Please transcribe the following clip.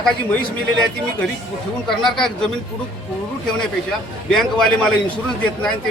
लाखाची म्हैस मेलेली आहे, ती मी घरी ठेवून करणार काय? जमीन पुरू पुरू ठेवण्यापेक्षा बँकवाले मला इन्शुरन्स देत नाही. ते.